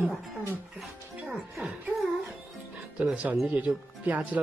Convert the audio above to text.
真的，小妮姐就吧唧了。